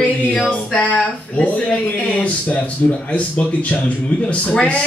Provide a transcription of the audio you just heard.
Radio staff All Yak Radio staff to do the Ice Bucket Challenge. We're gonna set this.